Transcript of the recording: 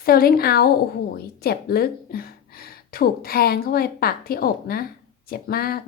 Selling out โอ้โหเจ็บลึก ถูกแทงเข้าไปปักที่อกนะ เจ็บมาก